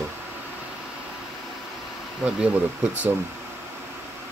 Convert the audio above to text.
Might be able to put some.